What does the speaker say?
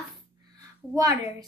Water.